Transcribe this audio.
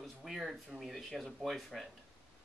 It was weird for me that she has a boyfriend.